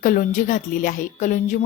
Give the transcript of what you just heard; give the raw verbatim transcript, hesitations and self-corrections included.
कलोंजी घातलेली आहे. कलोंजी.